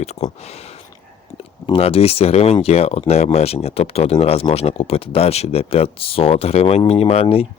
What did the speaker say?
На 200 гривень є одне обмеження, тобто один раз можна купити. Далі йде 500 гривень мінімальний.